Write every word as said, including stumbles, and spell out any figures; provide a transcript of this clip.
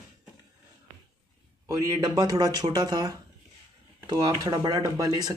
और ये डब्बा थोड़ा छोटा था तो आप थोड़ा बड़ा डब्बा ले सकते।